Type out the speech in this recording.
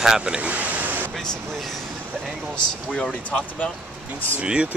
Happening. Basically, the angles we already talked about. Світ.